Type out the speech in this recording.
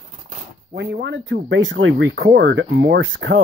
When you wanted to basically record Morse code,